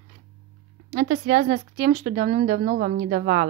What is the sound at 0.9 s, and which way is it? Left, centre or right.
A woman's voice, right.